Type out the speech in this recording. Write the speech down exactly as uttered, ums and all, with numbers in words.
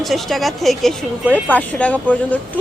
পঞ্চাশ টাকা থেকে শুরু করে পাঁচশো টাকা পর্যন্ত।